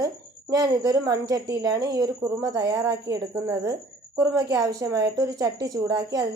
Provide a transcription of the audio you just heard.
ഞാനിതൊരു മൺചട്ടിയിലാണ് ഈ ഒരു കുറുമ തയ്യാറാക്കി എടുക്കുന്നത്. കുറുമയ്ക്ക് ആവശ്യമായിട്ട് ഒരു ചട്ടി ചൂടാക്കി.